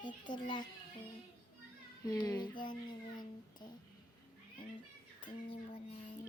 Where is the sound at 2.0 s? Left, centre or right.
Centre.